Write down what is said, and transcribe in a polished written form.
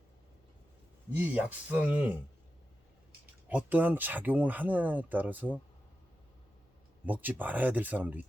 이 약성이 어떠한 작용을 하느냐에 따라서 먹지 말아야 될 사람도 있다.